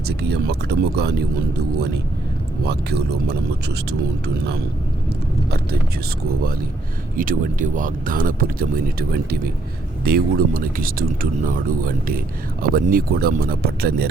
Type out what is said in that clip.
రాజకీయ మకుటముగా నీవు ఉందువు అని వాక్యంలో మనము చూస్తూ ఉంటున్నాము. అర్థం చేసుకోవాలి. ఇటువంటి వాగ్దానపూరితమైనటువంటివి దేవుడు మనకిస్తుంటున్నాడు అంటే అవన్నీ కూడా మన పట్ల.